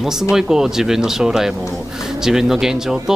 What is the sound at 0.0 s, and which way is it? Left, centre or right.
Speech, centre.